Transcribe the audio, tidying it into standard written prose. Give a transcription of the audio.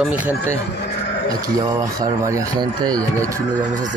Mi gente, aquí ya va a bajar varias gente y ya de aquí nos vamos a